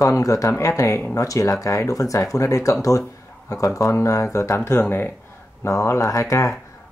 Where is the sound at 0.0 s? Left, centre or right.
Left.